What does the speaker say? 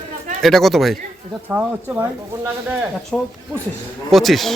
এটা কত ভাই? এটা ছাওয়া হচ্ছে ভাই 125। 25।